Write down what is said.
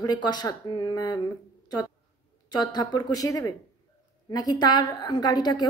ধরে কষা চর থাপ্পড় কষিয়ে দেবে, নাকি তার গাড়িটাকেও?